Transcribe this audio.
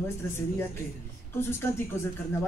Nuestra sería que, con sus cánticos del carnaval.